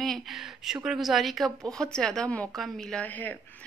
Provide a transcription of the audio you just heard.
शुक्रगुजारी का बहुत ज़्यादा मौका मिला है।